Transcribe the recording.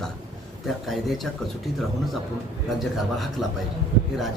त्या कायद्याच्या कसोटीत राहूनच आपण राज्यकारभार हाकला पाहिजे. हे राज.